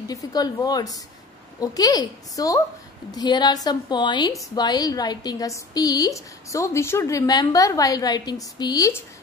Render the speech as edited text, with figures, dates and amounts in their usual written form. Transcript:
Difficult words. Okay, so here are some points while writing a speech. So we should remember while writing speech.